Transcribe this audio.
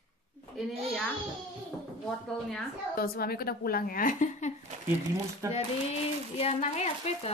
Ini ya wortelnya. Tuh, suamiku udah pulang ya. Hier, die muss da. Jadi ya, nachher später.